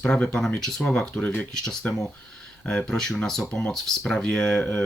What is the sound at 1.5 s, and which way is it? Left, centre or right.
Speech, centre.